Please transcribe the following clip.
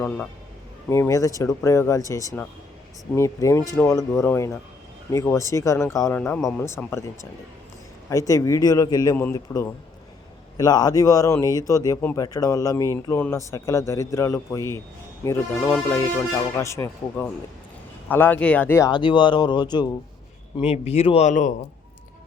ఉన్నా, మీ మీద చెడు ప్రయోగాలు చేసినా, మీ ప్రేమించిన వాళ్ళు దూరమైనా, మీకు వశీకరణం కావాలన్నా మమ్మల్ని సంప్రదించండి. అయితే వీడియోలోకి వెళ్ళే ముందు ఇప్పుడు ఇలా ఆదివారం నెయ్యితో దీపం పెట్టడం వల్ల మీ ఇంట్లో ఉన్న సకల దరిద్రాలు పోయి మీరు ధనవంతులు అయ్యేటువంటి అవకాశం ఎక్కువగా ఉంది. అలాగే అదే ఆదివారం రోజు మీ బీరువాలో.